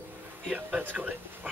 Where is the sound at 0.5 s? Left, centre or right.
Right.